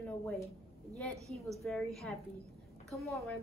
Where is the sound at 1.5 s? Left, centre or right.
Centre.